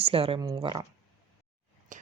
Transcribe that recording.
Після ремувера.